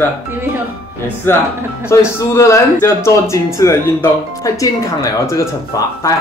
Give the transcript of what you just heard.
你没有。也是啊，所以输的人就要做今次的运动，太健康了哦，这个惩罚太。